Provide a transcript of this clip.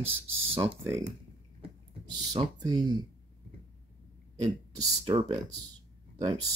Something in disturbance that I'm